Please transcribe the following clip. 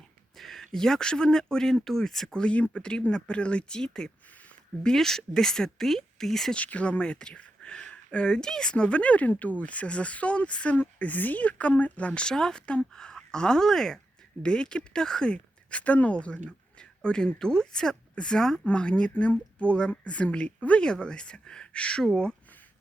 Як же вони орієнтуються, коли їм потрібно перелетіти більш 10 тисяч кілометрів? Дійсно, вони орієнтуються за сонцем, зірками, ландшафтом, але деякі птахи, встановлено, орієнтуються за магнітним полем Землі. Виявилося, що